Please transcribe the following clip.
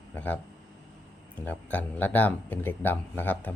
นะครับ กันรัดด้ามเป็นเหล็กดำนะครับ